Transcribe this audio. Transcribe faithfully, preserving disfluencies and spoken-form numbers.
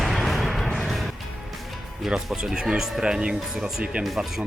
I rozpoczęliśmy już trening z rocznikiem dwa tysiące.